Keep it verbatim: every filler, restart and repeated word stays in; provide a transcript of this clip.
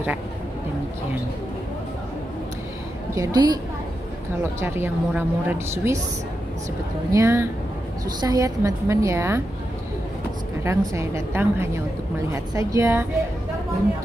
Demikian. Jadi kalau cari yang murah-murah di Swiss sebetulnya susah ya teman-teman ya. Sekarang saya datang hanya untuk melihat saja, untuk